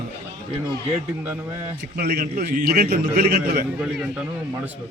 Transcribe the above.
ಏನು ಗೇಟಿಂದನೂ ಚಿಕ್ಕಮಳ್ಳಿ ಗಂಟ್ಲು, ಇಲ್ಲಿ ಗಂಟ್ಲು, ನುಗ್ಗಳಿ ಗಂಟ್ಲುವೆ. ನುಗ್ಗಳಿ ಗಂಟನೂ ಮಾಡಿಸ್ಬೇಕು.